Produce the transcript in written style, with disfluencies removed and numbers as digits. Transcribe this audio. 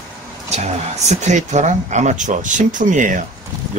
자, 스테이터랑 아마추어 신품이에요.